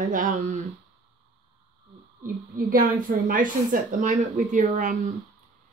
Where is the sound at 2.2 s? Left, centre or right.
Right.